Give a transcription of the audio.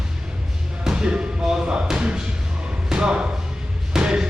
2, fazla. 3, 4, 5.